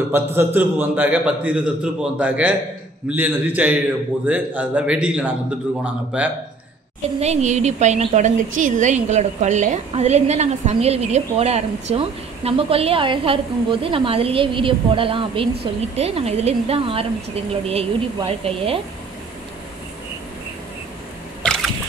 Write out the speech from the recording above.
10 subscribe வந்தாங்க, 10-20 subscribe வந்தாங்க million reach ஆகி போகுது. அதில் வெயிட்டிங்கில் நாங்கள் வந்துட்டுருக்கோம். நாங்கள் இப்போ இதுதான் எங்கள் யூடியூப் பயணம் தொடங்குச்சு. இதுதான் எங்களோட கொல்லை. அதுலேருந்து தான் நாங்கள் சமையல் வீடியோ போட ஆரம்பித்தோம். நம்ம கொல்லையே அழகாக இருக்கும்போது நம்ம அதுலேயே வீடியோ போடலாம் அப்படின்னு சொல்லிட்டு நாங்கள் இதுலேருந்து தான் ஆரம்பிச்சது எங்களுடைய யூடியூப் வாழ்க்கையை.